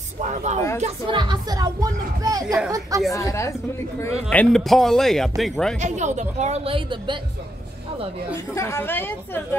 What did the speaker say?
Swervo, guess what? I said I won the bet. Yeah. That's really crazy. And the parlay, I think, right? Hey, yo, the parlay, the bet. I love y'all. I love you too.